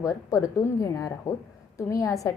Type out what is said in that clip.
परतून घेणार आहोत. तुम्ही यासाठी.